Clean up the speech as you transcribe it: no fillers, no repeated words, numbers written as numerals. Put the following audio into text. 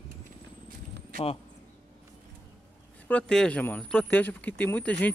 Ó. Se proteja, mano. Se proteja porque tem muita gente.